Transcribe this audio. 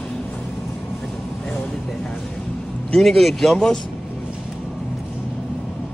You want to go to Jumbo's?